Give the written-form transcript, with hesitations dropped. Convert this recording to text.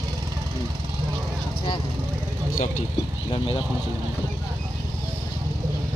सब ठीक है। इधर मेरा फोन से।